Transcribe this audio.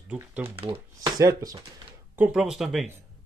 Do tambor, certo, pessoal? Compramos também.